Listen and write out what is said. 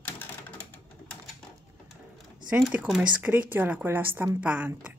Senti come scricchiola quella stampante.